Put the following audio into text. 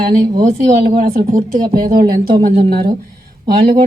కానీ ఓసీ వాళ్ళు కూడా అసలు పూర్తిగా పేదవాళ్ళు ఎంతోమంది ఉన్నారు. వాళ్ళు కూడా.